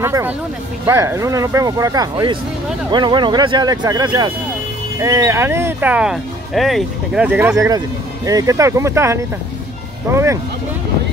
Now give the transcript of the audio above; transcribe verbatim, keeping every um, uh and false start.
Nos vemos. El lunes, sí. Vaya, el lunes nos vemos por acá, ¿oís? Sí, bueno. Bueno, bueno, gracias, Alexa, gracias. Eh, Anita, hey, gracias, gracias, gracias. Eh, ¿Qué tal? ¿Cómo estás, Anita? ¿Todo bien?